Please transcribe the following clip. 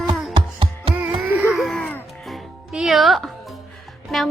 พี่เยอะ แมว